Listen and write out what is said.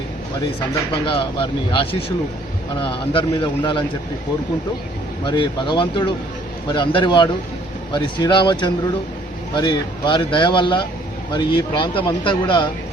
మరి సందర్భంగా వారిని ఆశీస్సులు మన అందరి మీద ఉండాలని చెప్పి కోరుకుంటూ, మరి భగవంతుడు మరి అందరి వాడు, మరి శ్రీరామచంద్రుడు మరి వారి దయ వల్ల మరి ఈ ప్రాంతం అంతా కూడా.